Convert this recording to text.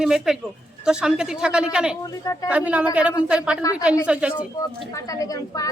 মেরে ফেলবো, তোর স্বামীকে তুই ঠেকালি কেন? তাই বলে আমাকে এরকম করে পাটের ভুঁই টেনে চলে যাচ্ছে।